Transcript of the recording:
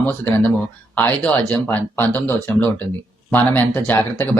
ఆమోసు గ్రంథము 5వ అధ్యాయం 19వ వచనంలో ఉంటుంది. మనం ఎంత జాగ్రత్తగా.